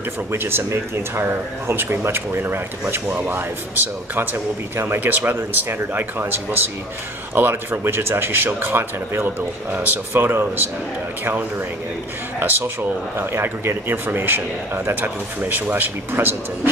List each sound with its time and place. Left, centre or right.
0.3 s speech: right
12.4 s speech: right